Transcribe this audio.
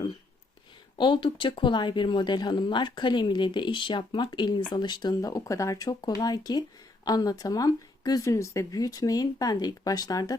Oldukça kolay bir model hanımlar. Kalem ile de iş yapmak eliniz alıştığında o kadar çok kolay ki anlatamam. Gözünüzde büyütmeyin. Ben de ilk başlarda